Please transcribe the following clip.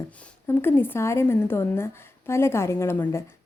നമുക്ക് നിസ്സാരമെന്ന് തോന്നുന്ന പല കാര്യങ്ങളുമുണ്ട്.